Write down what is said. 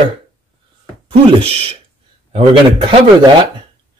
Poolish. And we're going to cover that.